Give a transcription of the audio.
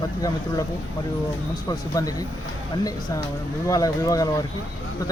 పత్రికా మిత్రులకు మరియు మున్సిపల్ సిబ్బందికి, అన్ని విభాగాల వారికి.